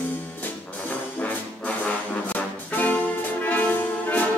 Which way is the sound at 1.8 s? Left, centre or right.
Left.